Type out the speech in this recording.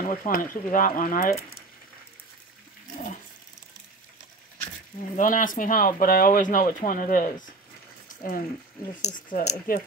Which one? It should be that one, right? Yeah. Don't ask me how, but I always know which one it is. And this is a gift.